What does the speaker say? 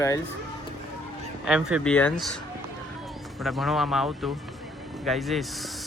એમ્ફીબિયન્સ આપણે ભણવામાં આવતું ગાઈઝીસ.